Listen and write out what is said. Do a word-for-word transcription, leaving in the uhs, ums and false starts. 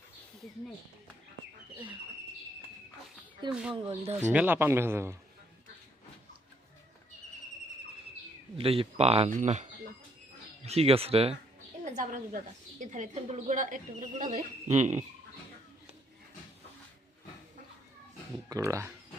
কিরম জঙ্গল। মেলা পান বেচা যাবো। এটা কি পান না কি গাছ রে? জাবরা জুবরা গাছ। এখানে গোড়া একটু করে গোড়া দেয়। হুম, গোড়া।